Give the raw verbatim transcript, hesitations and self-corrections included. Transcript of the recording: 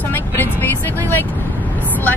Something, but it's basically like slush.